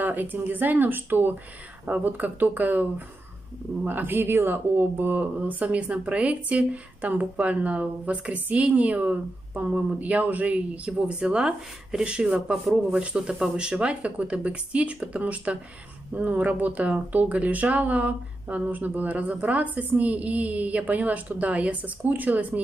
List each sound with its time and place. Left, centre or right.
0.0 s speech: right